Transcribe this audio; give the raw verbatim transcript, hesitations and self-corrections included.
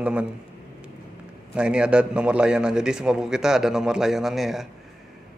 Teman-teman. Nah, ini ada nomor layanan. Jadi semua buku kita ada nomor layanannya ya.